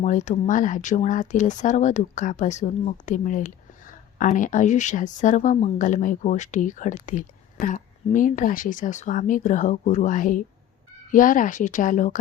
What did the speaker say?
तुम्हाला जीवनातील सर्व दुःखापासून मुक्ती मिळेल आणि आयुष्यात सर्व मंगलमय गोष्टी घडतील. मीन राशीचा स्वामी ग्रह गुरु आहे. या राशीच्या लोकांना.